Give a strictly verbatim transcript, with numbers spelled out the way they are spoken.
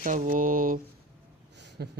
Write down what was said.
था वो।